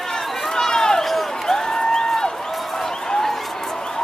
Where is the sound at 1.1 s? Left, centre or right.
Centre.